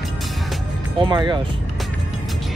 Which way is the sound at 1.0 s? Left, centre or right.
Centre.